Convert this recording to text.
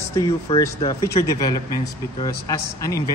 To you first the future developments, because as an investor,